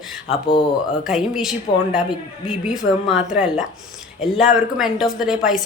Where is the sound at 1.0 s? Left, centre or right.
Centre.